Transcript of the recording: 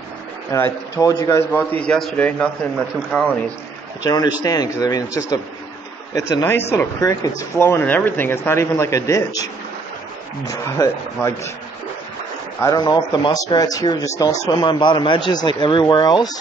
And I told you guys about these yesterday, nothing in the two colonies, which I don't understand, because I mean, it's a nice little creek. It's flowing and everything. It's not even like a ditch. But, like, I don't know if the muskrats here just don't swim on bottom edges like everywhere else.